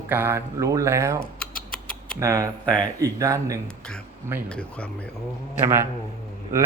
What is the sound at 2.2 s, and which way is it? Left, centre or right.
Speech, centre.